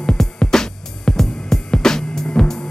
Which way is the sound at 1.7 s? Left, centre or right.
Centre.